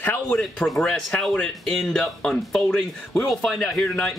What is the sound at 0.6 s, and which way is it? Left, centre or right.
Speech, centre.